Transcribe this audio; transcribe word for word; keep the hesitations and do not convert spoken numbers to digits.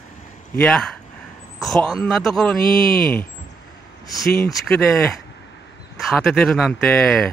いや、こんなところに新築で建ててるなんて。